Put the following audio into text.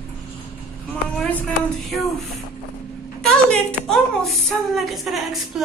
Come on, where's ground? Phew. That lift almost sounded like it's gonna explode.